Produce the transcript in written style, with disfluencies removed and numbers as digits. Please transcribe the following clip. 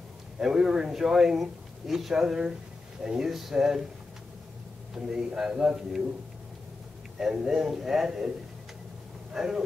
And we were enjoying each other, and you said to me, "I love you," and then added, "I don't